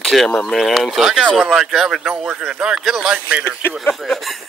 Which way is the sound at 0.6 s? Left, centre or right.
Centre.